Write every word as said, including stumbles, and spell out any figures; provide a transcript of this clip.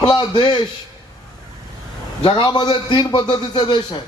आपला देश, जगामध्ये तीन पद्धतीचे देश आहेत.